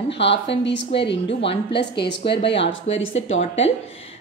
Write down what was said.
Half mv square into 1 plus k square by r square is the total.